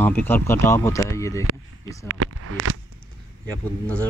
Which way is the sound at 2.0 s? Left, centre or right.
Right.